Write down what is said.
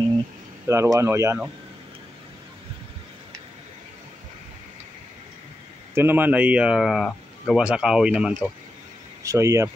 Laruan, o ayan, oh. Ito naman ay gawa sa kahoy naman to. So ay